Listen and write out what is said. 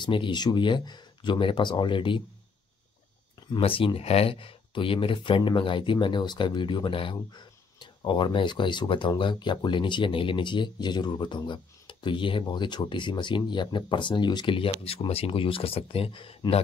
इसमें एक इशू भी है, जो मेरे पास ऑलरेडी मशीन है, तो ये मेरे फ्रेंड ने मंगाई थी, मैंने उसका वीडियो बनाया हूँ और मैं इसका इशू बताऊंगा कि आपको लेनी चाहिए नहीं लेनी चाहिए, ये ज़रूर बताऊंगा। तो ये है बहुत ही छोटी सी मशीन, ये अपने पर्सनल यूज़ के लिए आप इसको मशीन को यूज़ कर सकते हैं, ना।